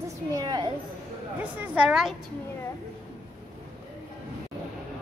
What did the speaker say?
This mirror is. This is the right mirror.